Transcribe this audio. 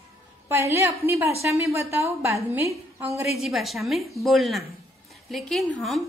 पहले अपनी भाषा में बताओ, बाद में अंग्रेजी भाषा में बोलना है, लेकिन हम।